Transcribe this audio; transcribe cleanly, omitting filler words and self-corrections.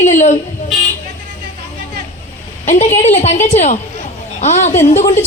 ഇല്ലല്ലോ. എന്താ കേട്ടില്ലേ? തങ്കച്ചനോ? ആ, അതെന്തുകൊണ്ട്?